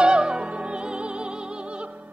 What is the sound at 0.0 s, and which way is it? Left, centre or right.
Music, centre.